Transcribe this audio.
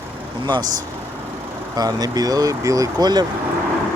У нас гарний білий колір.